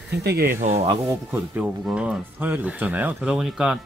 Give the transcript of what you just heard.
생태계에서 악어거북과 늑대거북은 서열이 높잖아요. 그러다 보니까.